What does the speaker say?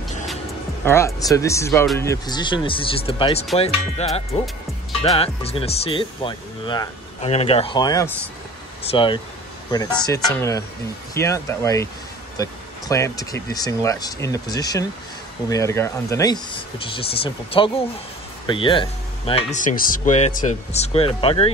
All right, so this is welded into position. This is just the base plate. That is gonna sit like that. I'm gonna go higher. So when it sits, I'm gonna be here. That way the clamp to keep this thing latched into position will be able to go underneath, which is just a simple toggle. But yeah, mate, this thing's square to buggery.